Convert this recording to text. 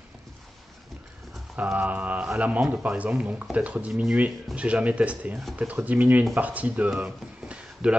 À l'amande par exemple, donc peut-être diminuer, j'ai jamais testé, hein, peut-être diminuer une partie de la